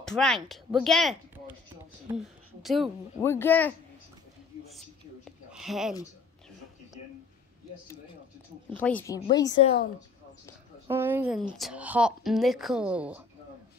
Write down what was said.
Prank. We're gonna hen. And please be sound and top nickel.